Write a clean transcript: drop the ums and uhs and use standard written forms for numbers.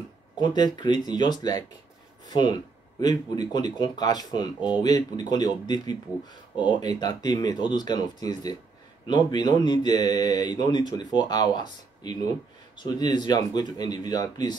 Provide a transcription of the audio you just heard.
Content creating just like fun, where people dey come catch fun, or where people dey come dey update people, or entertainment, all those kind of things there. You no need 24 hours, you know. So this is where I'm going to end the video, and please.